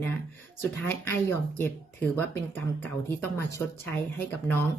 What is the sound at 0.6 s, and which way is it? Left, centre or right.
Speech, centre.